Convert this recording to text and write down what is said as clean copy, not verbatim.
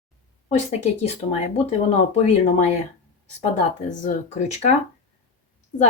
Ось таке тісто має бути, воно повільно має спадати з крючка.